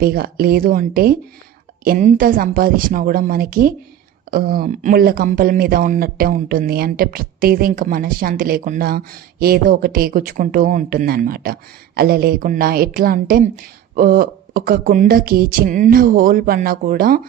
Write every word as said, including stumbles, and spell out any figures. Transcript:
లేదు అంటే ఎంత సంపాదించినా కూడా మనకి ముళ్ళ కంపల మీద ఉన్నట్టే ఉంటుంది. అంటే ప్రతిదీ ఇంకా మనశ్శాంతి లేకుండా ఏదో ఒకటి గుచ్చుకుంటూ ఉంటుందన్నమాట. అలా లేకుండా ఎట్లా అంటే ఒక కుండకి చిన్న హోల్ పడినా కూడా.